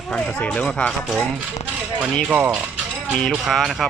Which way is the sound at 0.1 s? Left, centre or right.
Centre.